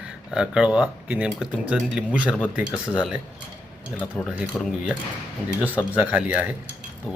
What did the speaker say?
कळवा की नेमकं तुमचं लिंबू सरबत ते कसं झालं आहे. याला थोडं हे करून घेऊया, म्हणजे जो सब्जा खाली आहे तो.